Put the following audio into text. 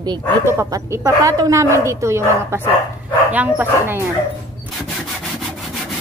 Dito ipapatong namin dito yung mga paso. Yung paso na yan.